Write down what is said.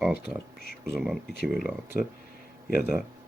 6 artmış. O zaman 2 bölü 6 ya da